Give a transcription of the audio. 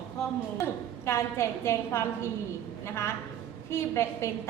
ข้อมูลการแจกแจงความถี่นะคะ ที่เป็น